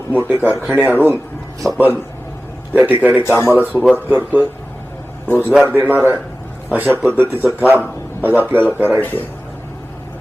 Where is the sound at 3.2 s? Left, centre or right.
Left.